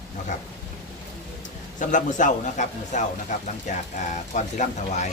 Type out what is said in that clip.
นะครับ สำหรับมื้อเช้านะครับมื้อเช้านะครับ หลังจากก่อนสิรำถวาย